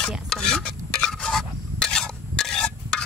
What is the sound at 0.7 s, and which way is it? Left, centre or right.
Stir, centre.